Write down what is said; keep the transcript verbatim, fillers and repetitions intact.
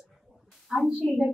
Unshielded.